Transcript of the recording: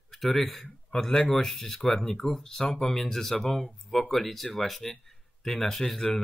W których odległości składników są pomiędzy sobą w okolicy właśnie tej naszej